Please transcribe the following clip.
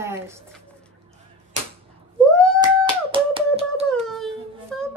Woo!